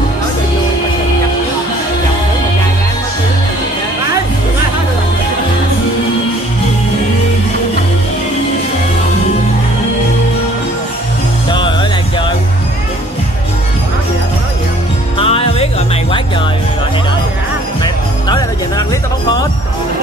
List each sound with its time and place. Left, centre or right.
15.1 s music: centre
17.8 s music: centre